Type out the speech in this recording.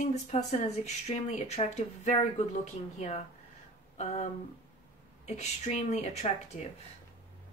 This person is extremely attractive, very good looking here. Extremely attractive.